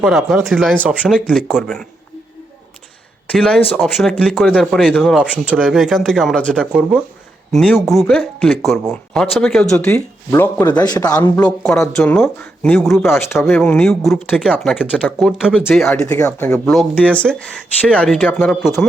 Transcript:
পর আপনারা three lines অপশনে ক্লিক করবেন। থ্রি লাইন্স অপশনে ক্লিক করে দেওয়ার পরে এই ধরনের অপশন চলে যাবে। এখান থেকে আমরা যেটা করব, নিউ গ্রুপে ক্লিক করব। হোয়াটসঅ্যাপে কেউ যদি ব্লক করে দেয়, সেটা আনব্লক করার জন্য নিউ গ্রুপে আসতে হবে এবং নিউ গ্রুপ থেকে আপনাকে যেটা করতে হবে, যেই আইডি থেকে আপনাকে ব্লক দিয়েছে সেই আইডিটি আপনারা প্রথমে